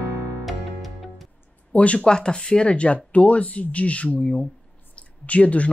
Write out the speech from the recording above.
Hoje, quarta-feira, dia 12 de junho, dia dos